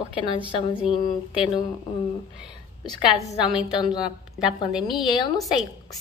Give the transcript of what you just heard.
Porque nós estamos tendo os casos aumentando da pandemia. Eu não sei.